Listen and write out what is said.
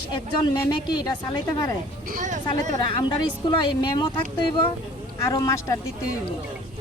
একজন ম্যামে কি এটা চালাইতে পারে? চালাইতে পারে। আমরা স্কুলে এই ম্যামও থাকতে হইব, আরও মাস্টার দিতে হইব।